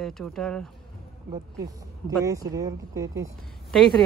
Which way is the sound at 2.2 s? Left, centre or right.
Centre.